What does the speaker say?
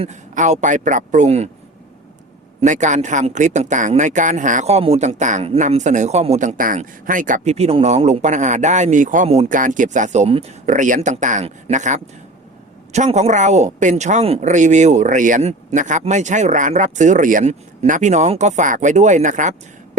เอาไปปรับปรุง ในการทำคลิปต่างๆ ในการหาข้อมูลต่างๆนำเสนอข้อมูลต่างๆ ให้กับพี่ๆน้องๆลุงป้าน้าอาได้มีข้อมูลการเก็บสะสมเหรียญต่างๆนะครับ ช่องของเราเป็นช่องรีวิวเหรียญนะครับ ไม่ใช่ร้านรับซื้อเหรียญนะพี่น้องก็ฝากไว้ด้วยนะครับ